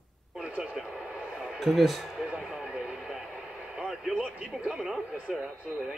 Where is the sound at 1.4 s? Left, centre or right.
Centre.